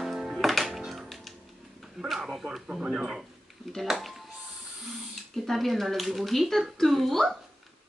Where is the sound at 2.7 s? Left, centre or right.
Right.